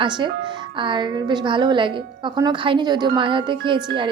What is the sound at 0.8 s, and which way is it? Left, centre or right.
A woman's voice, centre.